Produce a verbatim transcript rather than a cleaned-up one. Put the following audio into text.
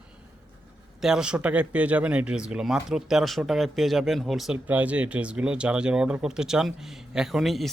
তেরোশো টাকায় পেয়ে যাবেন এই ড্রেসগুলো, মাত্র তেরোশো টাকায় পেয়ে যাবেন হোলসেল প্রাইজে এই ড্রেসগুলো। যারা যারা অর্ডার করতে চান এখনই।